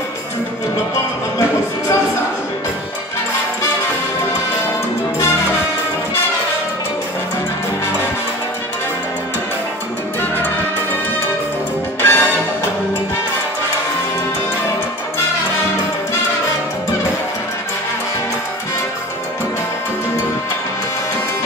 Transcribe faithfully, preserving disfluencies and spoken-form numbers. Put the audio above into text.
Tu ne me pas.